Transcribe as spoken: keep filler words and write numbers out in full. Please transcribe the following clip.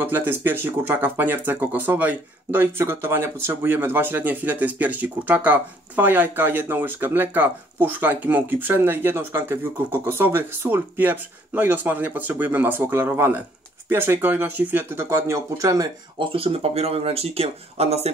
Kotlety z piersi kurczaka w panierce kokosowej. Do ich przygotowania potrzebujemy dwa średnie filety z piersi kurczaka, dwa jajka, jedną łyżkę mleka, pół szklanki mąki pszennej, jedną szklankę wiórków kokosowych, sól, pieprz, no i do smażenia potrzebujemy masło klarowane. W pierwszej kolejności filety dokładnie opłuczemy, osuszymy papierowym ręcznikiem, a następnie